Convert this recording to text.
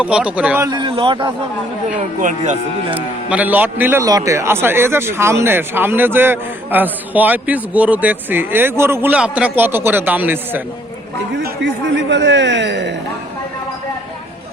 কত করে? লট আছে, বিভিন্ন কোয়ালিটি আছে, বুঝলেন? মানে লট নিলে লটে। আচ্ছা, এই যে সামনে সামনে যে 6 পিস গরু দেখছি, এই গরুগুলো আপনারা কত করে দাম নিচ্ছেন? এগুলি পিস নিলে পারে।